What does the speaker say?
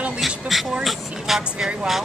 On a leash before, he walks very well.